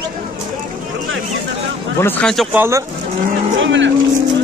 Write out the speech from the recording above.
Бунусу канча болуп калды?